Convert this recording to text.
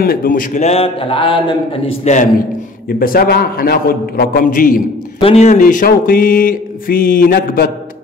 بمشكلات العالم الإسلامي. يبقى 7 هناخد رقم جيم. 8 لشوقي في نكبة.